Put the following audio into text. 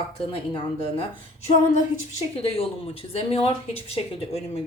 Baktığına inandığını, şu anda hiçbir şekilde yolumu çizemiyor, hiçbir şekilde önümü